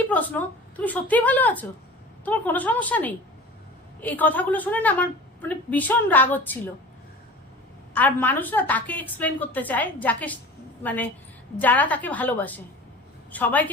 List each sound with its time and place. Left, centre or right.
0.1 s a woman's voice: centre
7.9 s a woman's voice: centre